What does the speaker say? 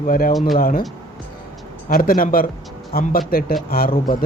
വരാവുന്നതാണ്. അടുത്ത നമ്പർ 58 60.